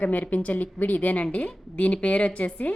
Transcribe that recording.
మెరిపించే liquid ఇదేనండి. దీని పేరు వచ్చేసి